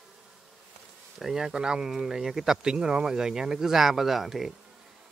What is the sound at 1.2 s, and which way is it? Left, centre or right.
Speech, centre.